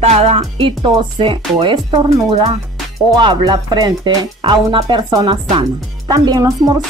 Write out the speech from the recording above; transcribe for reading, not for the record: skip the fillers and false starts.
Y tose o estornuda o habla frente a una persona sana. También los